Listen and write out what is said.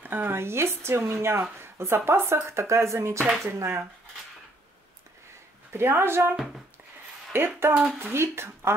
Есть у меня в запасах такая замечательная пряжа. Это твид.